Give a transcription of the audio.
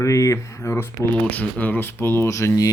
При розположенні.